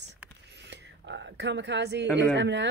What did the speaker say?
Kamikaze is Eminem.